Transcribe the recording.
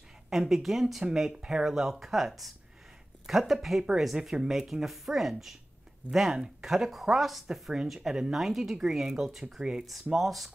And begin to make parallel cuts. Cut the paper as if you're making a fringe. Then cut across the fringe at a 90-degree angle to create small